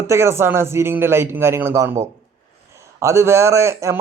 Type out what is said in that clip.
പ്രത്യേക രസമാണ് സീലിങ്ങിന്റെ ലൈറ്റും കാര്യങ്ങളും കാണുമ്പോൾ. അത് വേറെ.